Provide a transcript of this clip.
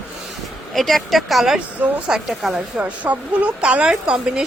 এটা একটা কালার, জোস একটা কালার, সবগুলো কালার কম্বিনেশন।